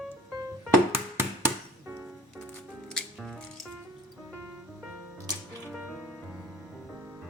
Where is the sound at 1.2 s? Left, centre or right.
Right.